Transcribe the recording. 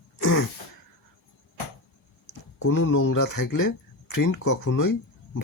কোনো নোংরা থাকলে প্রিন্ট কখনোই।